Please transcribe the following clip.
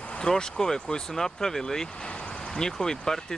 Troškove koje su napravili njihovi.